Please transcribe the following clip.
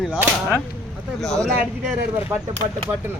அவர்லாம் அடிச்சுட்டே இருப்பாரு, பட்டு பட்டு பட்டுன்னு.